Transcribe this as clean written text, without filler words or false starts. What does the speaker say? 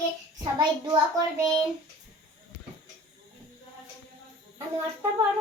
সবাই দোয়া করবেন। আমি অত বড়।